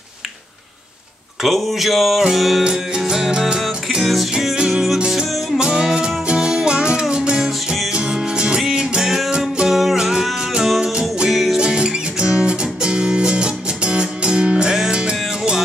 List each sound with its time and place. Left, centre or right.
1.4 s a sound: centre
2.6 s music: centre
4.6 s music: centre
11.6 s music: centre